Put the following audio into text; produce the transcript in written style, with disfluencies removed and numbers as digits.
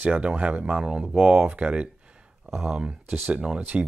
See, I don't have it mounted on the wall. I've got it just sitting on a TV.